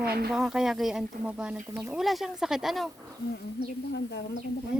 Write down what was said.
Baka kaya gayaan tumaba na tumaba. Wala siyang sakit, ano? Maganda ang dahon. Maganda.